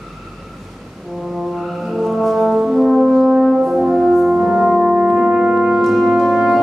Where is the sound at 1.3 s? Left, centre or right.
Centre.